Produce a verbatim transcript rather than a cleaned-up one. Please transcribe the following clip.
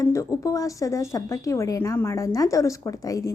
ಒಂದು ಉಪವಾಸದ ಸಬ್ಬಕ್ಕಿ ವಡೆನ ಮಾಡೋದನ್ನ ತೋರಿಸ್ಕೊಡ್ತಾ ಇದ್ದೀನಿ.